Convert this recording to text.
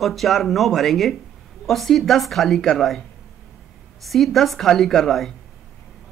और 4 9 भरेंगे और सी 10 खाली कर रहा है, सी 10 खाली कर रहा है।